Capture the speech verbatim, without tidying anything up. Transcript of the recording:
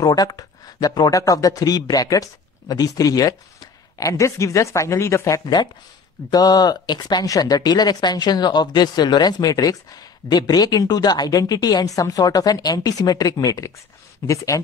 product, the product of the three brackets, these three here. And this gives us finally the fact that the expansion, the Taylor expansion of this Lorentz matrix, they break into the identity and some sort of an antisymmetric matrix. This